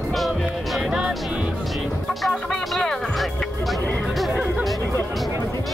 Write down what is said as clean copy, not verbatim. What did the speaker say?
Pokażmy im język.